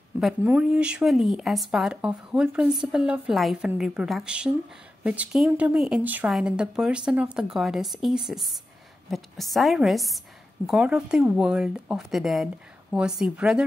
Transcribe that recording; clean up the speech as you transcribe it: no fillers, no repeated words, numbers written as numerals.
but more usually as part of whole principle of life and reproduction, which came to be enshrined in the person of the goddess Isis. But Osiris, god of the world of the dead, was the brother